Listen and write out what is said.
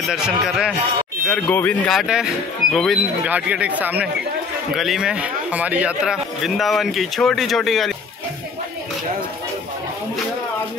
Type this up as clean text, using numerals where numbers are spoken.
दर्शन कर रहे हैं। इधर गोविंद घाट है, गोविंद घाट के ठीक सामने गली में हमारी यात्रा, वृंदावन की छोटी छोटी गली।